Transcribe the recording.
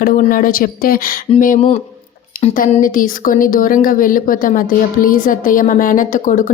ఉన్నాడో చెప్తే మేము తనని తీసుకొని దూరంగా వెళ్ళిపోతాం అత్తయ్య. ప్లీజ్ అత్తయ్య, మా మేనత్త కొడుకు.